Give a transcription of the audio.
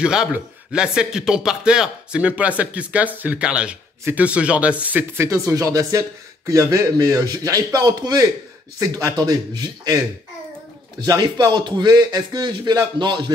Durable. L'assiette qui tombe par terre, c'est même pas l'assiette qui se casse, c'est le carrelage. C'était ce genre d'assiette qu'il y avait, mais j'arrive pas à retrouver. Attendez, j'arrive pas à retrouver. Est-ce que je vais là? Non, je